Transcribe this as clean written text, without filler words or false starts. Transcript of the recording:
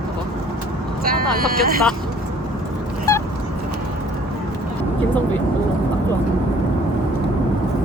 하나도 안 섞였다. 김성도 있고 딱 좋아.